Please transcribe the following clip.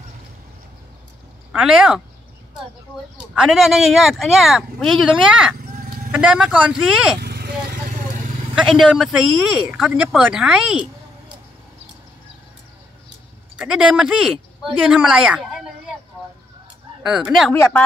เอาเร็ว เปิดประตูให้กู เอาเนี่ย เนี่ย วีอยู่ตรงเนี้ย ก็เดินมาก่อนสิ เปิดประตู ก็เอ็งเดินมาสิ เขาถึงจะเปิดให้ ก็ได้เดินมาสิ ยืนทำอะไรอ่ะ ให้มันเรียกก่อน เออ เนี่ย เวียไป